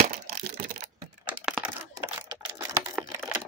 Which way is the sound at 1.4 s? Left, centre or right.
Centre.